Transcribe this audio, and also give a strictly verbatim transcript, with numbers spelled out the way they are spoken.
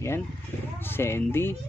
Yan, C N D.